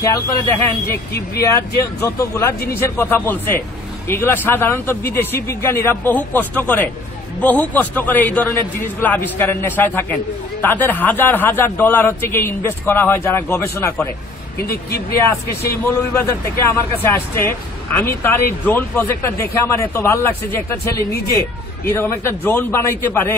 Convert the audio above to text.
খেয়াল করে দেখেন যে কিবরিয়ার যে যতগুলা জিনিসের কথা বলছে, এগুলা সাধারণত বিদেশি বিজ্ঞানীরা বহু কষ্ট করে এই ধরনের জিনিসগুলো আবিষ্কারের নেশায় থাকেন। তাদের হাজার হাজার ডলার হচ্ছে গিয়ে ইনভেস্ট করা হয় যারা গবেষণা করে। কিন্তু কিবরিয়া আজকে সেই মৌলভীবাজার থেকে আমার কাছে আসছে। আমি তার এই ড্রোন প্রজেক্টটা দেখে আমার এত ভালো লাগছে যে একটা ছেলে নিজে এরকম একটা ড্রোন বানাইতে পারে।